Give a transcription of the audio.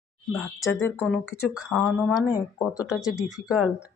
বাচ্চাদের কোনো কিছু খাওয়ানো মানে কতটা যে ডিফিকাল্ট।